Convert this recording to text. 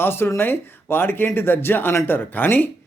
ఆస్తులు ఉన్నాయి, వాడికేంటి దర్జా అని అంటారు. కానీ